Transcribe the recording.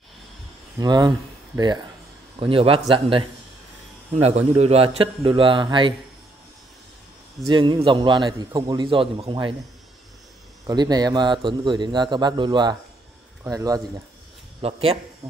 Vâng, đây ạ. Có nhiều bác dặn đây. Lúc nào có những đôi loa chất, đôi loa hay. Riêng những dòng loa này thì không có lý do gì mà không hay nữa. Clip này em Tuấn gửi đến các bác đôi loa. Con này loa gì nhỉ? Loa kép.